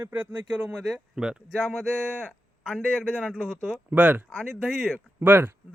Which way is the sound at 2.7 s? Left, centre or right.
Left.